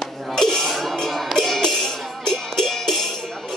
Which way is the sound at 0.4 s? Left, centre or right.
Centre.